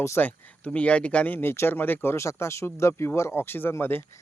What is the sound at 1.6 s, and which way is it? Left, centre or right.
Speech, left.